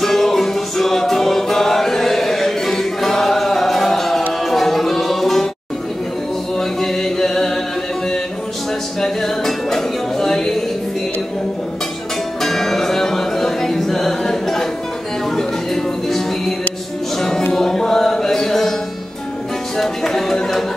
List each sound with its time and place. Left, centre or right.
0.0 s music: centre
6.6 s music: centre
9.0 s music: centre
12.4 s music: centre
19.8 s music: centre